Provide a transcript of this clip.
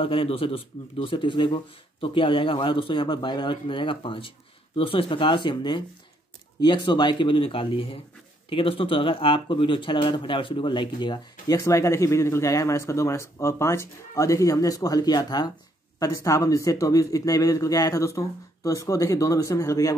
करें दूसरे तीसरे को, तो क्या हो जाएगा हमारा दोस्तों यहाँ पर y बराबर कितना जाएगा 5। तो दोस्तों इस प्रकार से हमने एक्स और वाई की वैल्यू निकाल ली है। ठीक है दोस्तों, तो अगर आपको वीडियो अच्छा लगा तो फटाफट वीडियो को लाइक कीजिएगा। एक्स वाई का देखिए वैल्यू निकल के आया है -2 माइनस और 5, और देखिए हमने इसको हल किया था प्रतिस्थापन जिससे, तो भी इतना ही वैल्यू निकल के आया था दोस्तों। तो इसको देखिए दोनों विषय में हल किया।